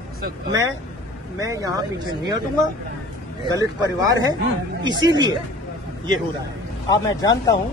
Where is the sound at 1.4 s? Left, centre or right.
Centre.